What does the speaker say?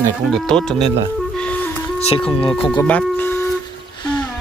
Này không được tốt cho nên là sẽ không có bắp.